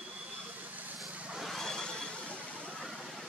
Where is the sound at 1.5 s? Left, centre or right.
Centre.